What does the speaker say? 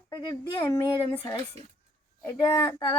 Packet দিয়ে মেয়ের আমি ছাড়াইছি। এটা তারা।